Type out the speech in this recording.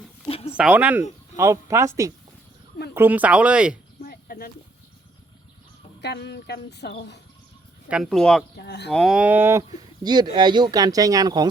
เสานั่นเอาพลาสติก คลุมเสาเลย ไม่อันนั้น กันเสา กันปลวก จ้า อ๋อ ยืดอายุการใช้งานของ